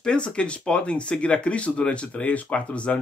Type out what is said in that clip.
Pensam que eles podem seguir a Cristo durante 3, 4 anos.